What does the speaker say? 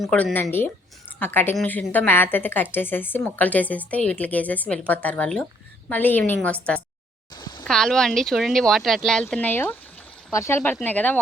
కూడా ఉందండి. ఆ కటింగ్ మిషన్తో మేత అయితే కట్ చేసేసి ముక్కలు చేసేస్తే వీటికి వేసేసి వెళ్ళిపోతారు వాళ్ళు. మళ్ళీ ఈవినింగ్ వస్తారు. కాలువ అండి, చూడండి వాటర్ ఎట్లా వెళ్తున్నాయో. వర్షాలు పడుతున్నాయి కదా.